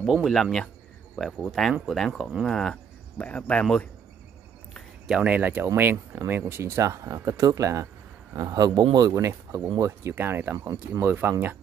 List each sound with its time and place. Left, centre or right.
0.0 s speech: centre
5.0 s speech: centre
5.3 s speech: right
8.4 s speech: right
9.1 s speech: right